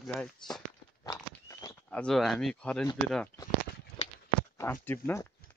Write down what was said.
Guys, आज हामी खरेनतिर आँप टिप्न।